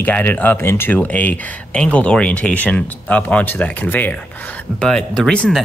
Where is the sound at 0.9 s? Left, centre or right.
Left.